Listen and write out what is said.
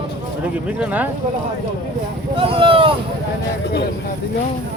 এটা কি মিক্রে না?